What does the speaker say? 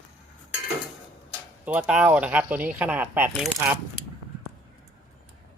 ตัวเต้านะครับ ตัวนี้ขนาด 8 นิ้วครับ